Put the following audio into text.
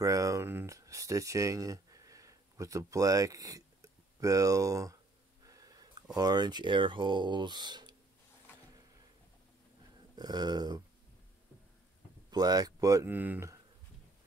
Brown stitching with the black bell, orange air holes, black button.